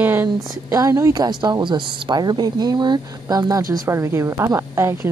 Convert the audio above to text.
And I know you guys thought I was a Spider-Man gamer, but I'm not just a Spider-Man gamer. I'm an action